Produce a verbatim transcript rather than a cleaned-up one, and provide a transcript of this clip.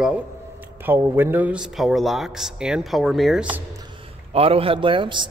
Out. Power windows, power locks, and power mirrors. Auto headlamps.